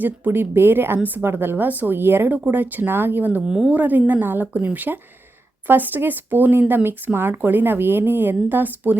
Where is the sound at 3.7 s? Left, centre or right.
Right.